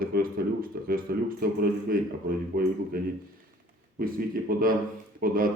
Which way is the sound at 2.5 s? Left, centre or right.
Right.